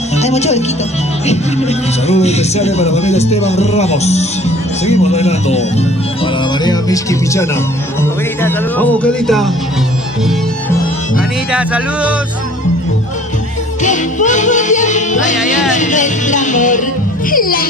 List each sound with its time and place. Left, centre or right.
0.1 s speech: centre
2.0 s speech: centre
6.6 s speech: centre
8.0 s music: centre
11.1 s speech: centre
13.8 s music: centre